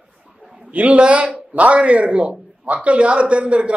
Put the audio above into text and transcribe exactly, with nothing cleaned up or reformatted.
இல்ல நாகரிகம் இருக்கணும். மக்கள் யாரை தேர்ந்தெடுக்கிறாங்க?